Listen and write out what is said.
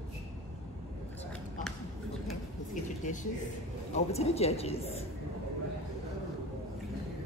Awesome. Okay, let's get your dishes over to the judges.